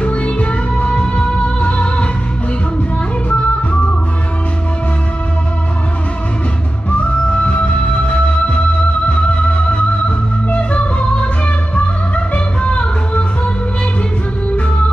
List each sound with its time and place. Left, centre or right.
0.0 s music: left
3.3 s music: left
6.9 s music: left